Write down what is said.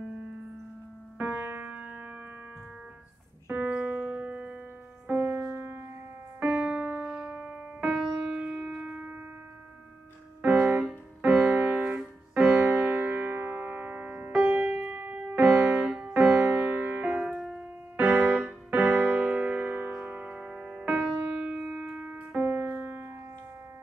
(no speech)